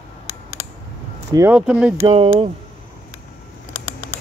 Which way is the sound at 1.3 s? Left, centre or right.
Centre.